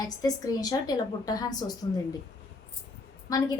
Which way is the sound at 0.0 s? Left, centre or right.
Centre.